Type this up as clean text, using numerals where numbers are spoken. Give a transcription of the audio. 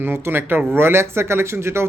নতুন একটা রোলেক্সের কালেকশন, যেটা।